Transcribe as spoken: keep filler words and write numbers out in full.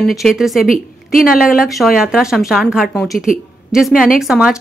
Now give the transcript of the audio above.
अन्य क्षेत्र से भी तीन अलग अलग शव यात्रा शमशान घाट पहुंची थी, जिसमें अनेक समाज।